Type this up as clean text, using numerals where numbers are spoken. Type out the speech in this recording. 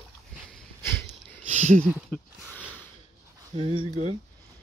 Is it good?